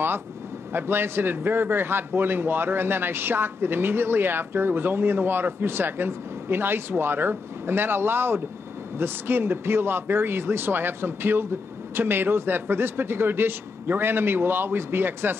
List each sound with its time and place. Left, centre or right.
0.7 s a man's voice: right